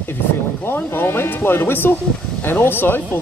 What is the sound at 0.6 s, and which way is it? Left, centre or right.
Speech, left.